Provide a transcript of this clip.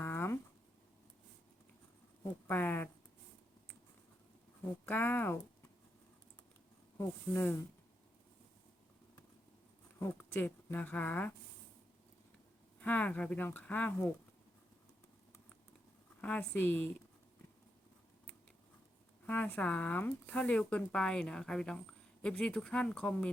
3 68 69 61 67 นะคะ 5 ค่ะพี่น้อง 56 54 53 ถ้าเร็วเกินไปนะคะพี่น้อง FC ทุกท่านคอมเมนต์